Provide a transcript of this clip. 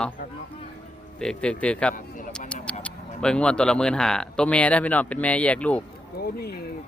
ตึกตึกตึกครับ เบิ่งงวดตัวละ15,000ตัวแม่ได้อพี่น้องเป็นแม่แยกลูก ตัวนี้